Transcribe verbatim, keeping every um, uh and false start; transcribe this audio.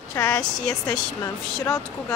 Cześć, jesteśmy w środku.